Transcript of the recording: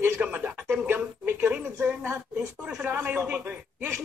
יש גם מדע. אתם גם מכירים את זה מההיסטוריה של העם היהודי. יש.